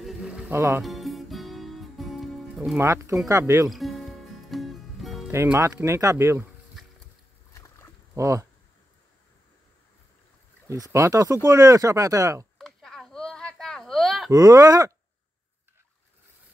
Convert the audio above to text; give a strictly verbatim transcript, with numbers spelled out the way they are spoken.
Olha lá. O mato que é um cabelo. Tem mato que nem cabelo. Ó. Espanta o sucuri, Chapetel. Uh!